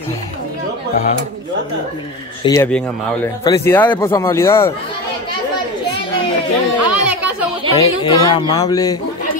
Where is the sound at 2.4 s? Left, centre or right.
Centre.